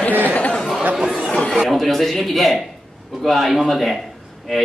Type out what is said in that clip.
本当にお世辞抜きで、僕は今まで、